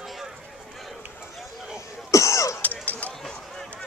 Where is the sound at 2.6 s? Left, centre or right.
Left.